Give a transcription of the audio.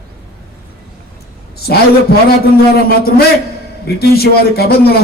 సాయుధ పోరాటం ద్వారా మాత్రమే బ్రిటిష్ వారి కబంధ.